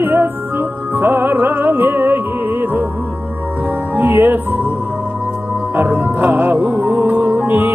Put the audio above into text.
예수 사랑의 이름, 예수 아름다운.